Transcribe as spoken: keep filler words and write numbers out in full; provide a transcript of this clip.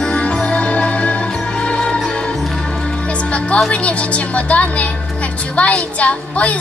Хай спаковані вже чемодани, хай вчувається поїзд.